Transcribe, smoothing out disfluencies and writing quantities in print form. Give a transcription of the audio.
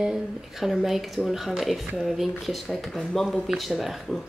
En ik ga naar Mijke toe en dan gaan we even winkeltjes kijken bij Mambo Beach. Dat hebben we eigenlijk nog